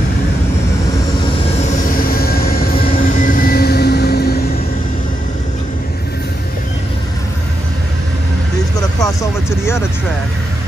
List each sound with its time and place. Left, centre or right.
1.9 s vehicle: left